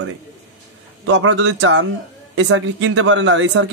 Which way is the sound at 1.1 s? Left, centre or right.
Right.